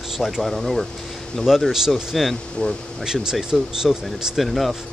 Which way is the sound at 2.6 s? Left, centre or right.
Left.